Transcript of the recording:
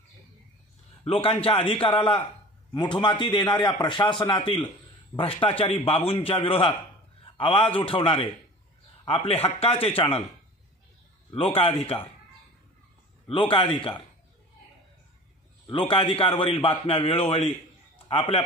लोकांच्या अधिकाराला मुठमाती देणाऱ्या प्रशासनातील भ्रष्टाचारी बाबूंच्या विरोधात आवाज उठवणारे आपले हक्काचे चॅनल लोकाधिकार. लोकाधिकार, लोकाधिकारवरील बातम्या वेळोवेळी आपल्या.